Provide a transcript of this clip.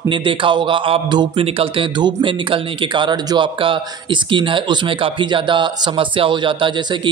देखा होगा आप धूप में निकलते हैं, धूप में निकलने के कारण जो आपका स्किन है उसमें काफ़ी ज़्यादा समस्या हो जाता है। जैसे कि।